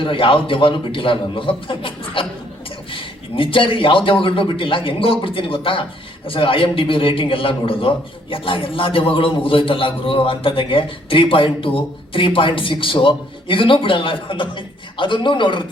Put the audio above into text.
ಯಾವ ದೆವ್ವನೂ ಬಿಟ್ಟಿಲ್ಲ ನಾನು. ನಿಜ ರೀ, ಯಾವ ದೆವ್ವಗಳನ್ನೂ ಬಿಟ್ಟಿಲ್ಲ. ಹೆಂಗ್ ಹೋಗ್ಬಿಡ್ತೀನಿ ಗೊತ್ತಾ sir? IMDb rating ಎಲ್ಲ ನೋಡೋದು. ಎಲ್ಲ ಎಲ್ಲ ದೆವ್ವಗಳು ಮುಗ್ದೋಯ್ತಲ್ಲ ಗುರು ಅಂತದಂಗೆ 3.2, 3.6 ಇದನ್ನೂ ಬಿಡಲ್ಲ ನಾನು, ಅದನ್ನೂ ನೋಡಿರ್ತೀನಿ.